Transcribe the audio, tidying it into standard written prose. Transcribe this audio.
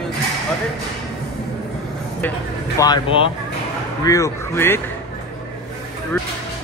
Of it. Fireball, real quick.